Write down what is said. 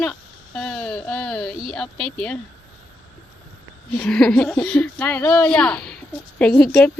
Ib ob peb tiam. Này lơ yom. Tại vì chết.